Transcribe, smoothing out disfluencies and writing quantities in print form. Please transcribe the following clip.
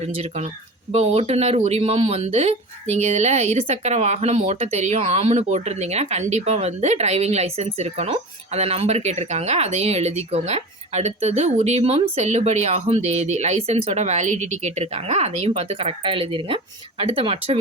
தெரிஞ்சிருக்கணும். இப்போ ஓட்டுநர் உரிமம் வந்து நீங்கள் இதில் இருசக்கர வாகனம் ஓட்ட தெரியும் ஆம்னு போட்டிருந்தீங்கன்னா கண்டிப்பாக வந்து டிரைவிங் லைசன்ஸ் இருக்கணும். அந்த நம்பர் கேட்டிருக்காங்க, அதையும் எழுதிக்கோங்க. அடுத்தது உரிமம் செல்லுபடியாகும் தேதி, லைசன்ஸோட வேலிடிட்டி கேட்டிருக்காங்க, அதையும் பார்த்து கரெக்டாக எழுதிருங்க. அடுத்த மற்ற.